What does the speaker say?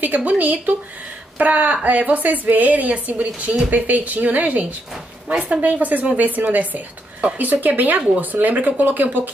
Fica bonito pra vocês verem, assim, bonitinho, perfeitinho, né, gente? Mas também vocês vão ver se não der certo. Isso aqui é bem a gosto. Lembra que eu coloquei um pouquinho.